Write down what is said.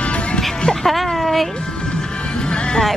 Hi! Hi!